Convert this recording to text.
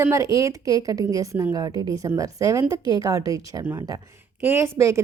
December 8 cake cutting చేస్తున్నాం కాబట్టి December 7 cake order ఇచ్చాను అనమాట. KS bakery.